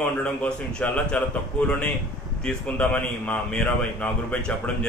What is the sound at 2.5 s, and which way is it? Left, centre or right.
A man's voice, centre.